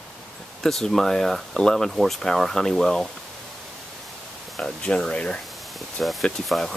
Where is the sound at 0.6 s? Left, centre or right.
Centre.